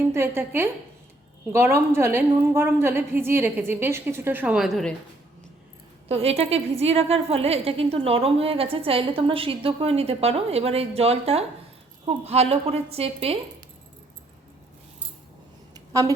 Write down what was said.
কিন্তু এটাকে গরম জলে, নুন গরম জলে ভিজিয়ে রেখেছি বেশ কিছুটা সময় ধরে। তো এটাকে ভিজিয়ে রাখার ফলে এটা কিন্তু নরম হয়ে গেছে, চাইলে তোমরা সিদ্ধ করে নিতে পারো। এবার এই জলটা খুব ভালো করে চেপে আমি